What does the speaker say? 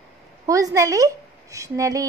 Who is Nellie? Nellie.